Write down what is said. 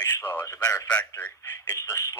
Slow. As a matter of fact, it's the